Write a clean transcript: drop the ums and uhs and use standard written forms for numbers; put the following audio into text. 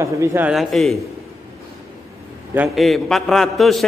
Bisa yang E. Yang E 400.